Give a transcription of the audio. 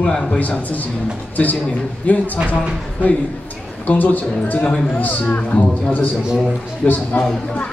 突然回想自己这些年，因为常常会工作久了，真的会迷失，然后听到这首歌又想到。